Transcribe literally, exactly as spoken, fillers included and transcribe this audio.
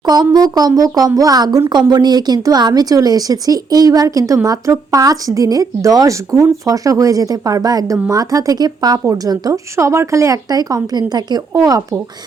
Combo combo combo, আগুন combo নিয়ে কিন্তু আমি চলে এসেছি। এইবার কিন্তু মাত্র পাঁচ দিনে দশ গুণ ফর্সা হয়ে যেতে পারবা, একদম মাথা থেকে পা পর্যন্ত। সবার খালি একটাই কমপ্লেন থাকে, ও আপু।